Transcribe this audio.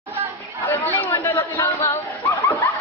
Wrestling man daw na silang ma'am.